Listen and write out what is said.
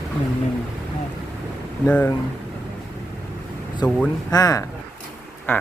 115 105